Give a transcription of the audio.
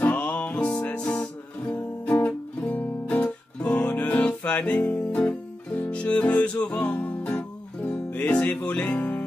Sans cesse. Bonheur fané, cheveux au vent, baisers volés.